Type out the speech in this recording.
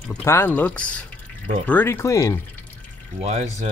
The pan looks pretty clean. Why is